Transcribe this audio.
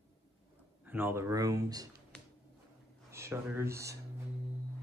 And all the rooms, shutters.